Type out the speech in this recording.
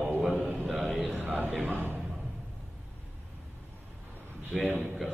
اول د هغې خاتمه، دویم که.